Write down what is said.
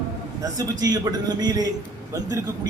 நசபு செய்யப்பட்ட நிலைமையிலே வந்திருக்கக்கூடிய.